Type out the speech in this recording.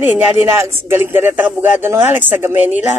Nyari na, galing da retang abogado nang Alex, taga Manila.